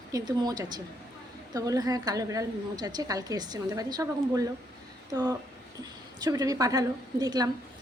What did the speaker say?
কিন্তু মোচ আছে। তো বললো হ্যাঁ কালো বিড়াল মোচ আছে, কালকে এসছে আমাদের বাড়ি, সব রকম বললো। তো ছবি টবি পাঠালো, দেখলাম।